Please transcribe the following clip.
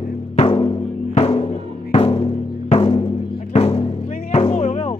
Klinkt niet echt mooi, of wel?